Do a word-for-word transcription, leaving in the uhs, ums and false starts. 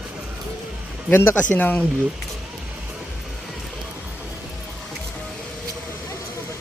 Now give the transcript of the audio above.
Ganda kasi ng view.